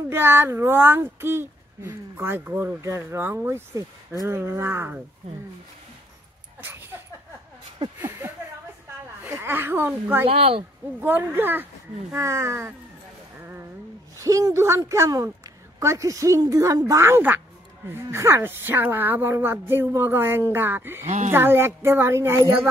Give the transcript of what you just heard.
গরুটার রং কি? কয় গরুটার রং হইছে লাল। এখন কয় গরুটা শিং দুহান কেমন? কয় কি শিং দুহান বাঙ্গা। আর শালা আবার বাদ যে উমগেঙ্গা যা লেখতে পারি না।